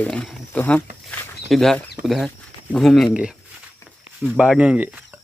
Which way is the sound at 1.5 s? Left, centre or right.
Centre.